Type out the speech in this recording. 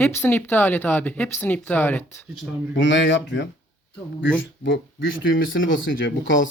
Hepsini iptal et abi. Hepsini iptal et. Hiç tamir Bunları yapmıyorum. Tamam. Bu güç düğmesini basınca bu kalsın.